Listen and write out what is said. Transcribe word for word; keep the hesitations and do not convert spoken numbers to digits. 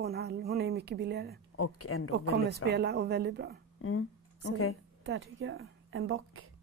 Och en halv. Hon är mycket billigare. Och ändå Och kommer väldigt bra. Spela och väldigt bra. Mm. Så Okej. där tycker jag en bock.